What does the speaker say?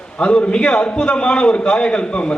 அது ஒரு மிக அற்புதமான ஒரு காயகல்பம்.